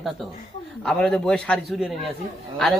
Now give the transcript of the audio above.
তো আবার ওই যে বইয়ের শাড়ি চুরি এনে নিয়ে আসি। আরে।